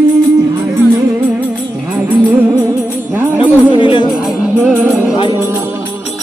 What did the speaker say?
झाडियो झाडियो झाडियो।